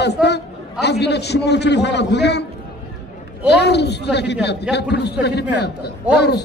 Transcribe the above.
Ozgina tushunmovchilik holat bo'lgan. Or ustida ketyapti, gap pul ustida ketmayapti. Or.